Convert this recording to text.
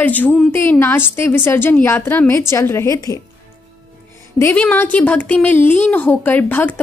झूमते नाचते विसर्जन यात्रा में चल रहे थे। देवी मां की भक्ति में लीन होकर भक्त।